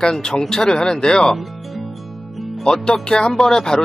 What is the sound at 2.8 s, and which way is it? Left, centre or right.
Speech, left.